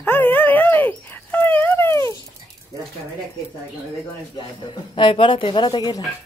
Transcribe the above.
¡Ay, ay, ay! ¡Ay, ay! De las carreras que está, que me ve con el plato. A ver, párate, párate quieta.